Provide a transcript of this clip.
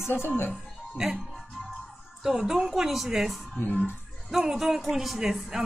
スナーさんだよ。ドン小西です。うん。どうも、ドン小西です。